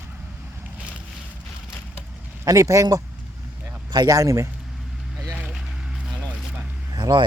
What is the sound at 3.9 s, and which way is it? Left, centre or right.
Speech, right.